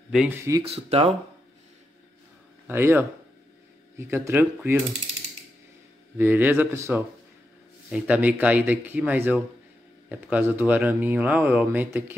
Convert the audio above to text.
Bem fixo, tal. Aí, ó. Fica tranquilo. Beleza, pessoal? Aí tá meio caído aqui, mas eu... É por causa do araminho lá, ó, eu aumento aqui,